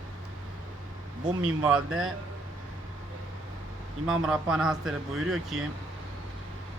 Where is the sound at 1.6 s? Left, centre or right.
Centre.